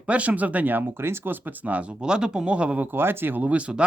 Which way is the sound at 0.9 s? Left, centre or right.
Right.